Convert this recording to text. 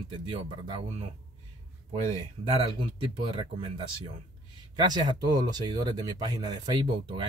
Dios, ¿verdad? Uno puede dar algún tipo de recomendación. Gracias a todos los seguidores de mi página de Facebook, Autoguide.